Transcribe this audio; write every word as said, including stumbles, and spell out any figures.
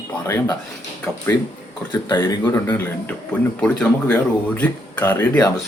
പറയണ്ട. കപ്പയും കുറച്ച് തൈരും കൂടെ ഉണ്ടെങ്കിൽ എന്റെ പൊന്ന് പൊളിച്ച് നമുക്ക് വേറെ ഒരു കറിയുടെ ആവശ്യം.